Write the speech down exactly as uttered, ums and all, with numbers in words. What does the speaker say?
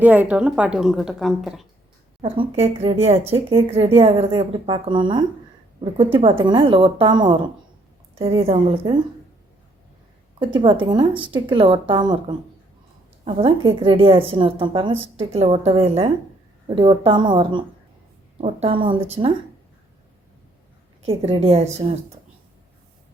Ready ஆகிட்டோன்னு பாட்டி உங்கள்கிட்ட காமிக்கிறேன். பாருங்க, கேக் ரெடி ஆச்சு. கேக் ரெடி ஆகிறது எப்படி பார்க்கணுன்னா, இப்படி குத்தி பார்த்தீங்கன்னா இதில் ஒட்டாமல் வரும். தெரியுதா உங்களுக்கு? குத்தி பார்த்தீங்கன்னா ஸ்டிக்கில் ஒட்டாமல் இருக்கணும். அப்போ தான் கேக் ரெடி ஆயிடுச்சுன்னு அர்த்தம். பாருங்கள், ஸ்டிக்கில் ஒட்டவே இல்லை. இப்படி ஒட்டாமல் வரணும். ஒட்டாமல் வந்துச்சுன்னா கேக் ரெடி ஆயிடுச்சுன்னு அர்த்தம்.